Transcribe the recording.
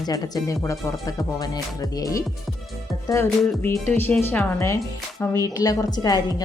ചേട്ടച്ചന്റെയും കൂടെ പുറത്തൊക്കെ പോകാനായിട്ട് റെഡിയായി. ഇന്നത്തെ ഒരു വീട്ടുവിശേഷമാണ്. വീട്ടിലെ കുറച്ച് കാര്യങ്ങൾ.